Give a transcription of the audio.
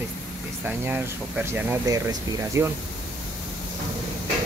Pestañas o persianas de respiración.